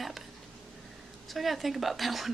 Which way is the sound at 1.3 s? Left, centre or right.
Centre.